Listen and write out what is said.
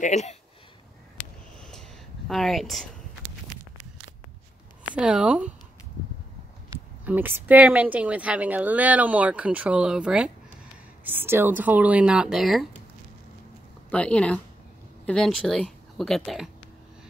All right. So I'm experimenting with having a little more control over it. Still totally not there, but you know, eventually we'll get there.